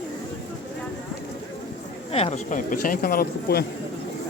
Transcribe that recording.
Іграшкові печенька народ купує.